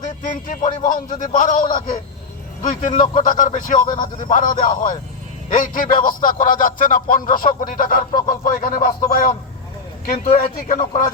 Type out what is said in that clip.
তিনটি পরিবহন যদি ভাড়াও লাগে 2-3 লক্ষ টাকার বেশি হবে না যদি ভাড়া দেওয়া হয়। এইটি ব্যবস্থা করা যাচ্ছে না। 1500 কোটি টাকার প্রকল্প এখানে বাস্তবায়ন, কিন্তু এটি কেন করা?